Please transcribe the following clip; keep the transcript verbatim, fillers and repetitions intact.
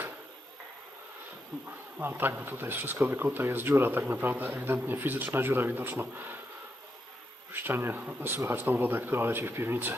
No tak, bo tutaj jest wszystko wykute, jest dziura tak naprawdę, ewidentnie fizyczna dziura widoczna. W ścianie słychać tą wodę, która leci w piwnicy.